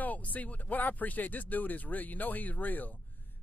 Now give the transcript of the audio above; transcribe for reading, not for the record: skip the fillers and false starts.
See, what I appreciate, this dude is real. You know he's real.